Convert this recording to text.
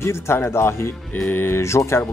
Bir tane dahi Joker.